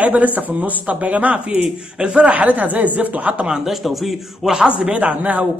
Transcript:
لعيبة لسه في النص. طب يا جماعة في إيه؟ الفرقة حالتها زي الزفت وحتى ما عندهاش توفيق والحظ بعيد عنها.